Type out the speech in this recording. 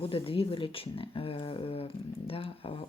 Буде дві величини. Да,